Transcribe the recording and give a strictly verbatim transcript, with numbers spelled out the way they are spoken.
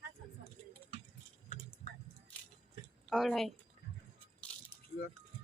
เอาอะไร เกลือ